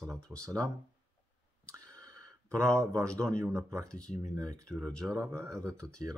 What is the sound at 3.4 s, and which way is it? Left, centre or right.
Speech, right.